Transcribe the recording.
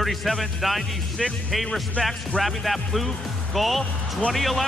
37.96, pay respects, grabbing that blue goal, 2011.